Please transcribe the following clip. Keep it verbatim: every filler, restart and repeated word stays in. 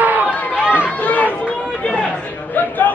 Let's go!